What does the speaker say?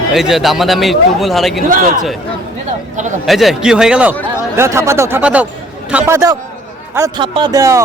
এই যে দামাদামি তুমুল হারে কিন্তু চলছে। এই যে কি হয়ে গেল? দাও থাপা দাও, থাপা দাও, থাপা দাও, আরে থাপা দাও।